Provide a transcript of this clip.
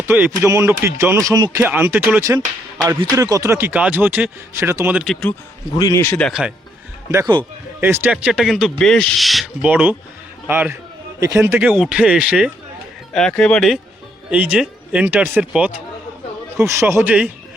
তো এই পুজো মণ্ডপটি জনসমক্ষে আনতে চলেছেন। আর ভিতরে কতটা কি কাজ হয়েছে সেটা তোমাদেরকে একটু ঘুরিয়ে নিয়ে এসে দেখায়। দেখো, এই স্ট্রাকচারটা কিন্তু বেশ বড়, আর এখান থেকে উঠে এসে একেবারে এই যে এন্ট্রান্সের পথ, খুব সহজেই।